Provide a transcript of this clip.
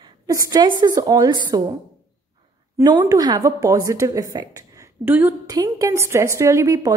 The stress is also known to have a positive effect. Do you think can stress really be positive?